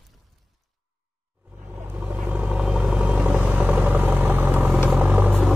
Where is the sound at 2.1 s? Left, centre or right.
Centre.